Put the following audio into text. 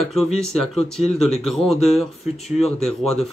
À Clovis et à Clotilde les grandeurs futures des rois de